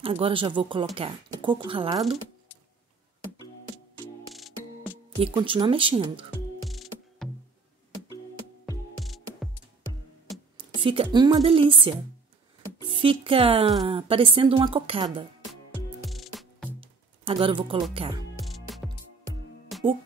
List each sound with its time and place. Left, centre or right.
0.0 s a woman's voice: centre
4.0 s music: centre
5.2 s a woman's voice: centre
6.3 s music: centre
8.6 s music: centre
10.6 s a woman's voice: centre
16.1 s music: centre
16.8 s music: centre
17.9 s a woman's voice: centre
18.4 s music: centre